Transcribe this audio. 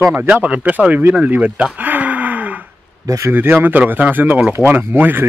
Ya, para que empiece a vivir en libertad. Definitivamente lo que están haciendo con los cubanos es muy